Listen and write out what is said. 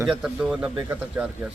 75290714।